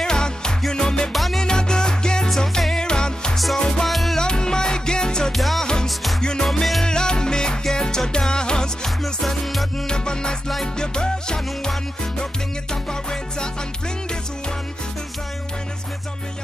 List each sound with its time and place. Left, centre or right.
0.0 s music: centre
1.1 s music: centre
1.4 s music: centre
3.8 s music: centre
4.2 s music: centre
5.3 s music: centre
5.6 s music: centre
6.6 s music: centre
6.9 s music: centre
9.0 s music: centre